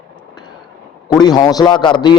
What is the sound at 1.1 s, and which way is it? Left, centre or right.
A man's voice, centre.